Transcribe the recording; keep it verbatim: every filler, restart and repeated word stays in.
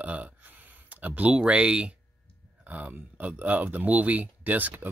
a, a Blu-ray um, of, of the movie disc.